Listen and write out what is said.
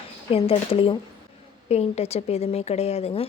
எந்த இடத்துலையும் paint touch-up எதுவுமே கிடையாதுங்க.